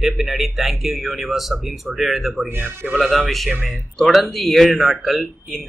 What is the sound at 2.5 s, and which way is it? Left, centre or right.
Speech, right.